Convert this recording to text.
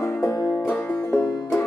(no speech)